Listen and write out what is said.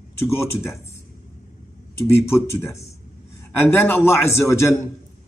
To go to death, to be put to death. And then Allah Azza wa Jal